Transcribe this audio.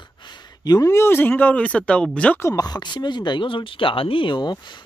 육묘에서 흰가루 있었다고 무조건 막 확 심해진다, 이건 솔직히 아니에요.